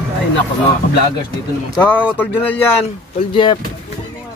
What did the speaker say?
Ay nako mga ka-vloggers dito naman. So, Tol Junel yan, Tol Jeff.